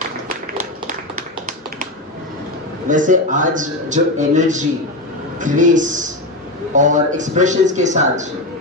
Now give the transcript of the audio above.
वैसे आज जो एनर्जी, ग्रेस और एक्सप्रेशंस के साथ।